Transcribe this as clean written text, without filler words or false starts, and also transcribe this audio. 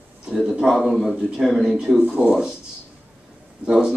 To the problem of determining two costs. Those